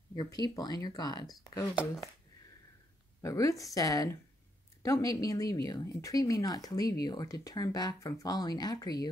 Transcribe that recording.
your people and your gods. Go, Ruth. But Ruth said, "Don't make me leave you. Entreat me not to leave you or to turn back from following after you.